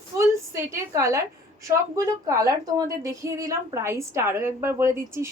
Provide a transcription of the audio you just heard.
ফুল সেটের কালার, সবগুলো কালার তোমাদের দেখিয়ে দিলাম। প্রাইসটা আরও একবার বলে দিচ্ছি।